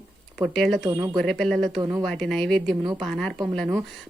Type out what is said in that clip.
పొట్టేళ్లతోనూ గొర్రెపిల్లలతోనూ వాటి నైవేద్యమును పానార్పములను.